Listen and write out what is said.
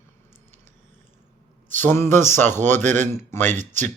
സ്വന്തം സഹോദരൻ മരിച്ചിട്ട്.